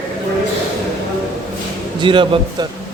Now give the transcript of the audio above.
જીરા બખ્તર.